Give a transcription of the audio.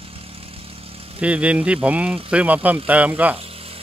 ที่ดินที่ผมซื้อมาเพิ่มเติมก็